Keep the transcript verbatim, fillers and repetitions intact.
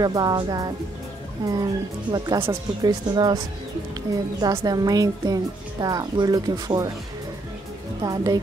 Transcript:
About God and what Casas por Cristo does, that's the main thing that we're looking for, that they.